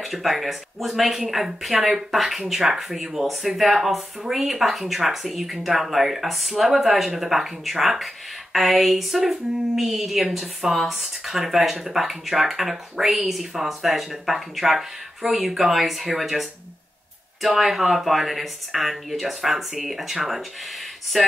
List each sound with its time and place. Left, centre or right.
0.0 s speech: centre
1.9 s speech: centre
2.1 s speech: centre